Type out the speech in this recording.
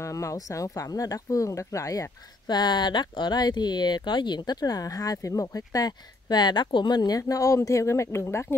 Mẫu sản phẩm là đất vườn, đất rẫy ạ. Và đất ở đây thì có diện tích là 2,1 hecta. Và đất của mình nhé, nó ôm theo cái mặt đường đất như.